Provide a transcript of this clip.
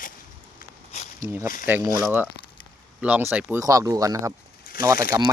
นี่ครับแตงโมเราก็ ลองใส่ปุ๋ยคอกดูกันนะครับ นวัตกรรมใหม่